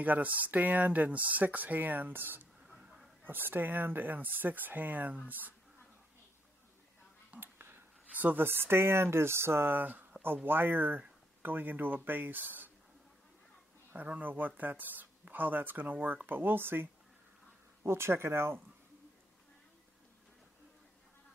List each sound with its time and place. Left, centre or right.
0.0 s speech: right
7.2 s speech: right
13.9 s speech: right